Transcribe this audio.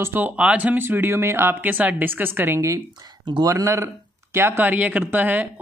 दोस्तों, आज हम इस वीडियो में आपके साथ डिस्कस करेंगे गवर्नर क्या कार्य करता है।